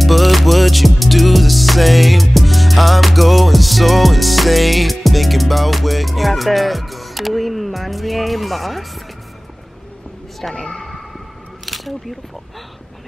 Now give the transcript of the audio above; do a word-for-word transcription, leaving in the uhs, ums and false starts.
But would you do the same? I'm going so insane, thinking about where you We're at the Suleymaniye Mosque. Stunning. So beautiful. Oh my